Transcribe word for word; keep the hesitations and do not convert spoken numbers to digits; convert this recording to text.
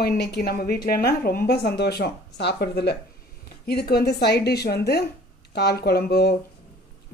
இன்றைக்கி நம்ம வீட்டிலனா ரொம்ப சந்தோஷம் சாப்பிட்றதுல. இதுக்கு வந்து சைட் டிஷ் வந்து கால் குழம்போ.